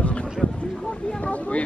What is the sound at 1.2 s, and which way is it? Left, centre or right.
Speech, left.